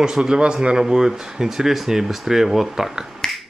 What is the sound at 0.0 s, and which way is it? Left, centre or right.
Speech, centre.